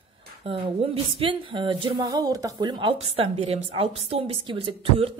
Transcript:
15 пен 20-ға ортақ бөлім 60-тан береміз. 60-ты 15-ке бөлсек 4.